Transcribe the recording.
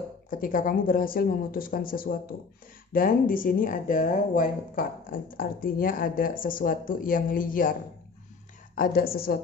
Ketika kamu berhasil memutuskan sesuatu. Dan di sini ada wild card, artinya ada sesuatu yang liar. Ada sesuatu.